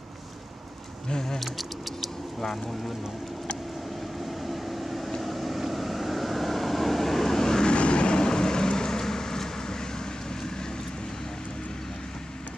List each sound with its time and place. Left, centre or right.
1.0 s speech: left
1.4 s a sound: centre
4.3 s vehicle: centre
7.6 s vehicle: left